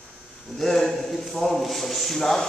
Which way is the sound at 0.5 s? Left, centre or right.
Centre.